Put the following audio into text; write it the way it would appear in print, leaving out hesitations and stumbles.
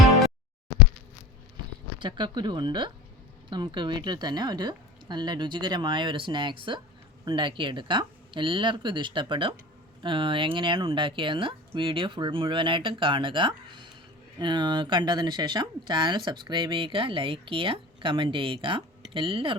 ചക്കക്കുരു കൊണ്ട് നമുക്ക് വീട്ടിൽ തന്നെ ഒരു നല്ല രുചികരമായ ഒരു സ്നാക്സ് ഉണ്ടാക്കിയെടുക്കാം. എല്ലാവർക്കും ഇത് ഇഷ്ടപ്പെടും. എങ്ങനെയാണ് ഉണ്ടാക്കിയതെന്ന് വീഡിയോ ഫുൾ മുഴുവനായിട്ടും കാണുക. കണ്ടതിന് ശേഷം ചാനൽ സബ്സ്ക്രൈബ് ചെയ്യുക, ലൈക്ക് ചെയ്യുക, കമൻറ്റ് ചെയ്യുക. എല്ലാവർക്കും.